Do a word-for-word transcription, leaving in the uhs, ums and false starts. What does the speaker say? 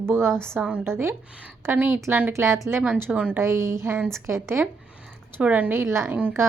ఉబ్బుగా వస్తూ ఉంటుంది. కానీ ఇట్లాంటి క్లాత్లే మంచిగా ఉంటాయి ఈ హ్యాండ్స్కి అయితే. చూడండి ఇలా ఇంకా.